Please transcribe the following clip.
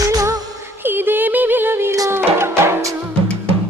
ఇదేమి విలవిలా.